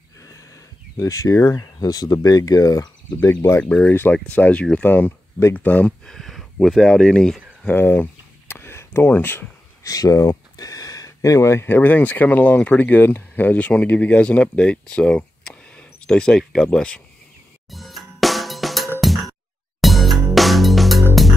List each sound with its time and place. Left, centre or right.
0.9 s speech: left
1.9 s speech: left
3.6 s speech: centre
6.0 s speech: centre
7.6 s speech: left
8.5 s a sound: left
9.0 s speech: left
9.8 s speech: left
10.5 s a sound: left
11.6 s speech: left
17.6 s music: centre